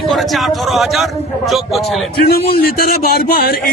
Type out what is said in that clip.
করেছে 18,000 যোগ্য ছেলে। তৃণমূল নেতারা বারবার।